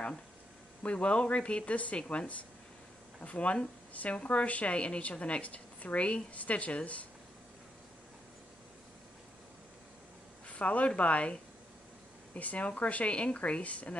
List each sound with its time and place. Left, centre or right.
0.8 s speech: left
10.5 s speech: left
12.4 s speech: left